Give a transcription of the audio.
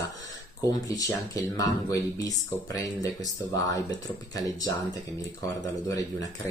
Complici anche il mango e l'ibisco, prende questo vibe tropicaleggiante che mi ricorda l'odore di una crema.